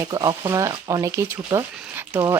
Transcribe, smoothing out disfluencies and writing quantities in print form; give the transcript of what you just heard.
এখনও অনেকেই ছোট। তো।